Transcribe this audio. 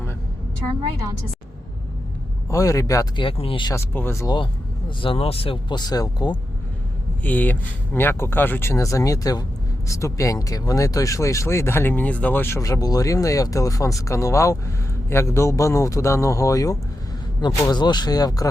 Turn right onto Ой, ребятки, як мені зараз повезло, заносив посилку і, м'яко кажучи, не замітив ступеньки. Вони то йшли, йшли, і далі мені здалося, що вже було рівно. Я в телефон сканував, як долбанув туди ногою. Ну, повезло, що я в.